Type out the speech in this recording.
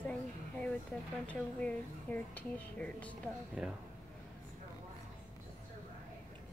Saying hey with a bunch of weird your t-shirt stuff. Yeah.